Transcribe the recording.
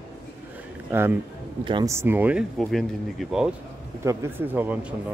Ganz neu, wo werden die denn gebaut? Ich glaube, letztes Jahr waren schon da.